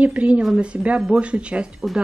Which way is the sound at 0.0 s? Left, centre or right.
Right.